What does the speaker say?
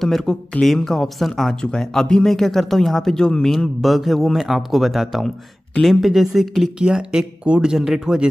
तो मेरे को क्लेम का ऑप्शन आ चुका है। अभी मैं क्या करता हूँ, यहाँ पे जो मेन बग है वो मैं आपको बताता हूँ। क्लेम पे जैसे क्लिक किया, एक कोड जनरेट हुआ।